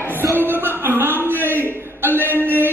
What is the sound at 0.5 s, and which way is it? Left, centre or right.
Music, right.